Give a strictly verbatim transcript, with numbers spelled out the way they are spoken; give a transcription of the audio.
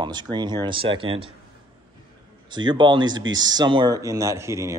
On the screen here in a second. So your ball needs to be somewhere in that hitting area.